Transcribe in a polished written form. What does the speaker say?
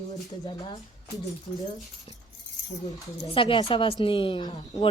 जिवंत झाला तिथून पुढं उघड करून जायचं. सगळ्या सवासनी.